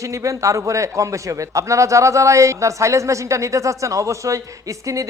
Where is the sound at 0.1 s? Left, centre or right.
Right.